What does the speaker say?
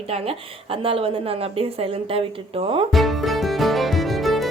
அதனால வந்து நாங்கள் அப்படியே சைலண்ட்டாக விட்டுட்டோம்.